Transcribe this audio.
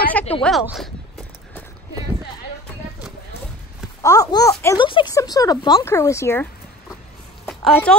Check the well. I don't think that's a well. Oh, well, it looks like some sort of bunker was here. It's all.